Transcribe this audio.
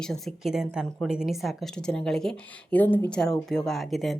ಸಿಕ್ಕಿದೆ ಅಂತ ಅಂದ್ಕೊಂಡಿದ್ದೀನಿ. ಸಾಕಷ್ಟು ಜನಗಳಿಗೆ ಇದೊಂದು ವಿಚಾರ ಉಪಯೋಗ ಆಗಿದೆ.